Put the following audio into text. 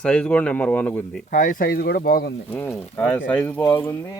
Size కూడా number 1 ఉంది. కాయ సైజు కూడా బాగుంది. కాయ సైజు బాగుంది.